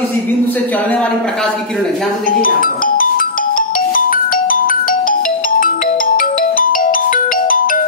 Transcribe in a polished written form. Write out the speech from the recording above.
किसी बिंदु से चलने वाली प्रकाश की किरणें, ध्यान से देखिए यहाँ पर।